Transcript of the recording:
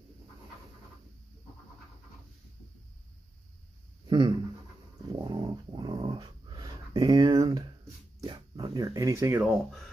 One off, one off. And yeah, not near anything at all.